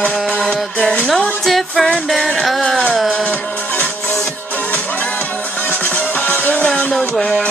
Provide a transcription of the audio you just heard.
They're no different than us. Around the world.